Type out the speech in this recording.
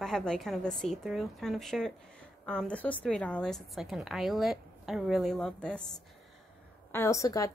I have like kind of a see-through kind of shirt. This was $3. It's like an eyelet. I really love this. I also got